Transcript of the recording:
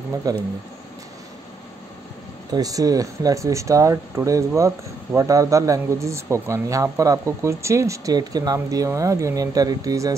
में करेंगे। तो इस let's we start today's work. What are the languages spoken. यहाँ पर आपको कुछ स्टेट के नाम दिए हुए हैं और यूनियन टेरिटरीज हैं।